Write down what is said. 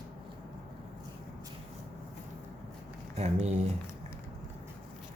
มี